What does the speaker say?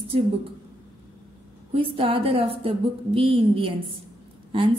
Next book. Who is the author of the book We Indians?